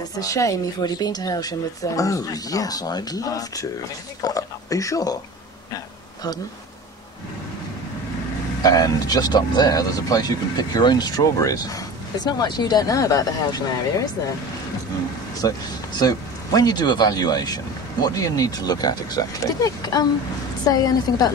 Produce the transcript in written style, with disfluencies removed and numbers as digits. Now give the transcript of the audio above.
It's a shame you've already been to Hailsham with... Oh, yes, I'd love to. Are you sure? No. Pardon? And just up there, there's a place you can pick your own strawberries. There's not much you don't know about the Hailsham area, is there? So when you do a valuation, what do you need to look at exactly? Did Nick say anything about